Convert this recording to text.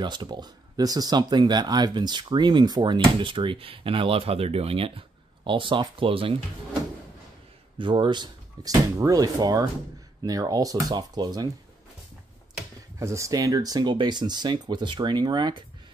Adjustable. This is something that I've been screaming for in the industry, and I love how they're doing it. All soft closing. Drawers extend really far, and they are also soft closing. Has a standard single basin sink with a straining rack.